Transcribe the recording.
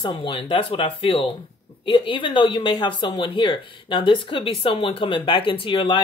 Someone, that's what I feel. Even though you may have someone here. Now, this could be someone coming back into your life.